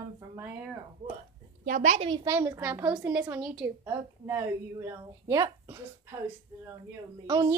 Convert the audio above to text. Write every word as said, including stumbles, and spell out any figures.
From there or what? Y'all about to be famous because I'm posting this on YouTube. Okay, no, you don't. Yep. Just post it on your list. On